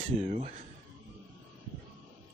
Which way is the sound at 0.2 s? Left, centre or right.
Right.